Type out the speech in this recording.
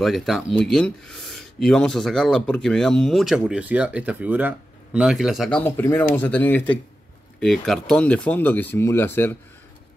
Verdad que está muy bien. Y vamos a sacarla porque me da mucha curiosidad esta figura. Una vez que la sacamos, primero vamos a tener este cartón de fondo que simula ser